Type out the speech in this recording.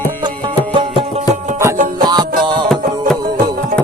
আল্লাহ বলো।